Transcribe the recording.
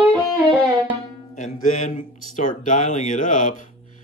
And then start dialing it up.